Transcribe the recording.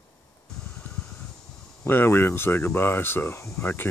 Well, we didn't say goodbye, so I can't.